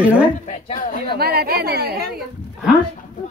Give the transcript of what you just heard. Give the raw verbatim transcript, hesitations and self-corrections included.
Quiero ver. Mi mamá la tiene. ¿Ah?